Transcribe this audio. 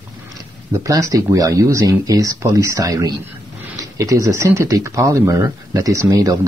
The plastic we are using is polystyrene. It is a synthetic polymer that is made of